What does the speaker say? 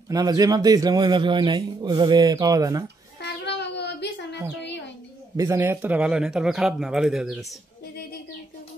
মানে আমরা যে মাপ দিয়েছিলাম ওই মাপে হয় নাই, ওইভাবে পাওয়া যায় না। তারপর আমাকে বিছানা তো ই হয়নি, বিছানা এতটা ভালো হয় নাই, তারপর খারাপ না, ভালোই দেওয়া যাচ্ছে। এই যে।